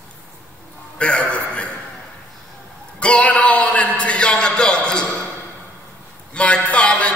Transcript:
Bear with me. Going on into young adulthood, my college